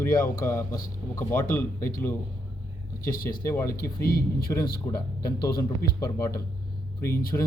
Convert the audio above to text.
Urea ఒక bottle రైతులు purchase చేస్తే వాళ్ళకి ఫ్రీ ఇన్సూరెన్స్ కూడా, ₹10,000 per bottle free insurance.